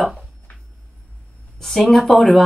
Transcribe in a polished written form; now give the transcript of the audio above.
シンガポールは。